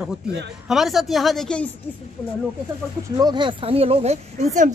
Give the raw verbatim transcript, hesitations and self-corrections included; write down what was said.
होती है। हमारे साथ यहाँ देखिए इस इस लोकेशन पर कुछ लोग हैं, स्थानीय लोग हैं, इनसे हम।